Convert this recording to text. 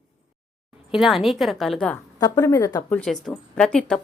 ఇలా అనేక రకాలుగా తప్పుల మీద తప్పులు చేస్తూ ప్రతి తప్పు.